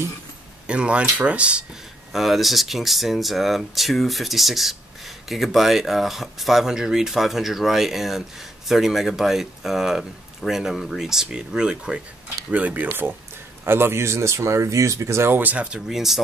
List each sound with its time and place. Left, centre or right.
0.7 s speech: centre
2.1 s speech: centre; by 15.3 s right
15.3 s speech: right
15.9 s speech: centre